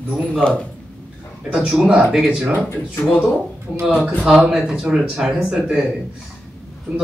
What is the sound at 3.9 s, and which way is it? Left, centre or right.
Speech, centre.